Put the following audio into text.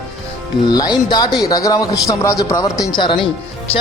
Line దాటి రఘురామకృష్ణంరాజు ప్రవర్తించారని.